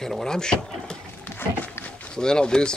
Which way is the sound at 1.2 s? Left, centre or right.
Left.